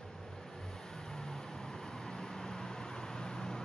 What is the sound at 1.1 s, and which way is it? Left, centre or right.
Vehicle, centre.